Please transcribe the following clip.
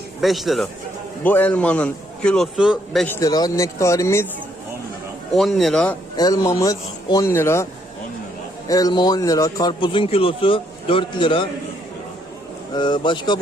5 lira. Bu elmanın kilosu 5 lira. Nektarimiz 10 lira. Elmamız 10 lira. Elma 10 lira. Karpuzun kilosu 4 lira. Başka.